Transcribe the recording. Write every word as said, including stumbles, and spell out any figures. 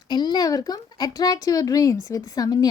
എല്ലാവർക്കും Attract Your Dreams with Samanya.